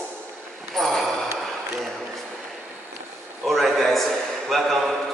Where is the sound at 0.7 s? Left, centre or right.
Centre.